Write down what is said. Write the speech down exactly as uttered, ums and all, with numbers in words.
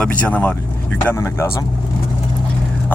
Bir canı var. Yüklenmemek lazım.